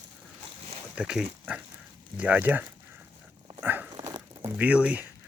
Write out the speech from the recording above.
Такий дядя білий.